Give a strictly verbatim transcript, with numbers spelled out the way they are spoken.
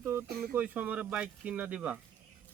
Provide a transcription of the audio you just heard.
তো তুমি কইছো আমার বাইক কিনা দিবা।